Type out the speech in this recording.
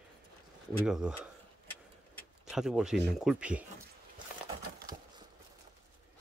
우리가 그 자주 볼 수 있는 굴피.